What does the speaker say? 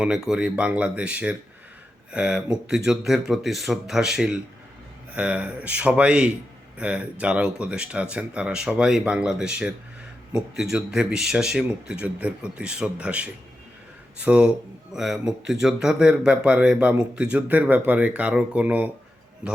মনে করি বাংলাদেশের মুক্তিযুদ্ধের প্রতি শ্রদ্ধাশীল সবাই, যারা উপদেষ্টা আছেন তারা সবাই বাংলাদেশের মুক্তিযুদ্ধে বিশ্বাসী, মুক্তিযুদ্ধের প্রতি শ্রদ্ধাশীল। সো মুক্তিযোদ্ধাদের ব্যাপারে বা মুক্তিযুদ্ধের ব্যাপারে কারো কোনো